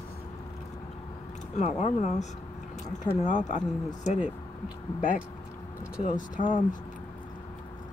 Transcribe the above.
My alarm went off. I turned it off. I didn't even set it back to those times.